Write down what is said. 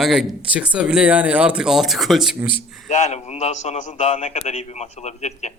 Kanka çıksa bile yani artık 6 gol çıkmış. Yani bundan sonrası daha ne kadar iyi bir maç olabilir ki?